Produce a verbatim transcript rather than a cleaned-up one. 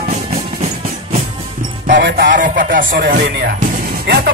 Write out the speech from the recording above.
Pawai ta'aruf pada sore hari ini ya. Ya.